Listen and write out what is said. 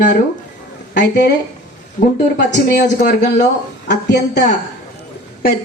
అయితే గుంటూరు పశ్చిమ నియోజకవర్గంలో అత్యంత పెద్ద